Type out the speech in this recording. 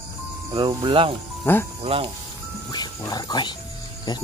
Ular belang. Hah? Belang. Wih, ular guys.